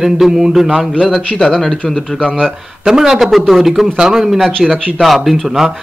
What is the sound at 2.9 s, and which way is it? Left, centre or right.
Speech, centre.